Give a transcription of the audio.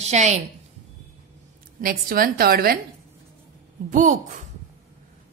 Shine. Next one, third one, book.